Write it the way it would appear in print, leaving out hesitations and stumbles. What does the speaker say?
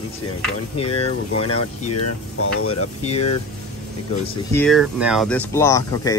Let's see, I'm going here, we're going out here, follow it up here. It goes to here. Now this block, okay,